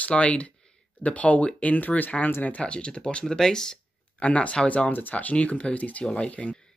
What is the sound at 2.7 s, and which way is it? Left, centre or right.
Speech, left.